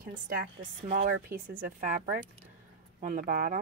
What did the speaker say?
You can stack the smaller pieces of fabric on the bottom.